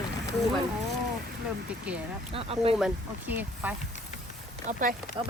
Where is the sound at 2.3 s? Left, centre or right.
Centre.